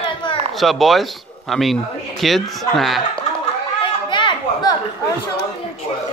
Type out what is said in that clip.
What's up, boys? I mean, kids. Hey, Dad, look, I want to show you a trick.